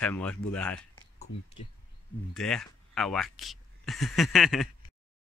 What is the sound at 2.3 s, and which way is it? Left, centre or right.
Speech, centre.